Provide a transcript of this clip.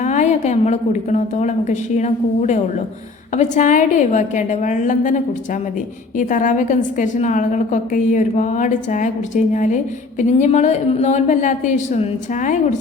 ചായയൊക്കെ നമ്മൾ കുടിക്കണത്തോളം നമുക്ക് ക്ഷീണം കൂടെ ഉള്ളൂ. അപ്പോൾ ചായയുടെ ഒഴിവാക്കിയാണ്ട് വെള്ളം തന്നെ കുടിച്ചാൽ മതി. ഈ തറാവൊക്കെ നിസ്കരിക്കുന്ന ആളുകൾക്കൊക്കെ ഈ ഒരുപാട് ചായ കുടിച്ചു കഴിഞ്ഞാൽ പിന്നെ നമ്മൾ നോൻപല്ലാത്ത ദിവസം ചായ കുടിച്ച്.